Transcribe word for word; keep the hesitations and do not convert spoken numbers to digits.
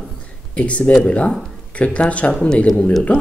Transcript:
Eksi b bölü a. Kökler çarpımı neyle bulunuyordu?